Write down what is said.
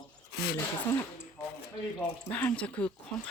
นี่เลยค่ะสำหรับ ไม่มีคลอง บ้านจะคือค่อน